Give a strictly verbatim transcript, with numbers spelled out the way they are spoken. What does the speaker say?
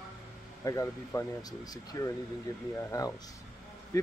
I gotta be financially secure and even give me a house.